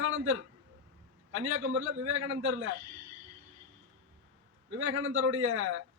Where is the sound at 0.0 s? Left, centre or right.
Right.